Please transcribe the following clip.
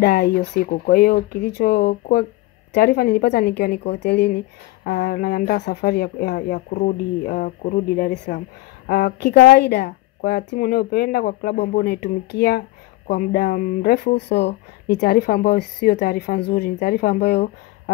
Hiyo siku. Kwa hiyo kilichokuwa taarifa nilipata nikiwa niko hotelini, naandaa safari ya kurudi Dar es Salaam. Kikawaida kwa timu unayopenda, kwa klabu ambayo unaitumikia kwa muda mrefu, so ni taarifa ambayo sio taarifa nzuri, ni taarifa ambayo.